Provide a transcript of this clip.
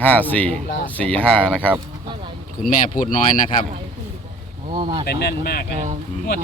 5445 นะครับ คุณแม่พูดน้อยนะครับ โอ้มา แต่แม่นมากนะงวด